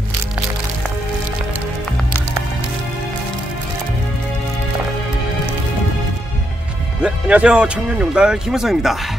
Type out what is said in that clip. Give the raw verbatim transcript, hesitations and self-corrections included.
네, 안녕하세요. 청년용달 김은성입니다.